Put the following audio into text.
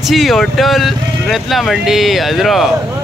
अच्छी होटल रेतला मंडी हजरा।